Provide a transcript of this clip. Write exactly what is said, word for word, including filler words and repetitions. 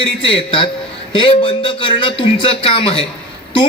येतात, हे बंद करणं तुमचं काम आहे.